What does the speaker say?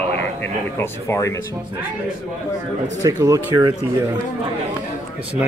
In what we call safari missions. Let's take a look here at the this.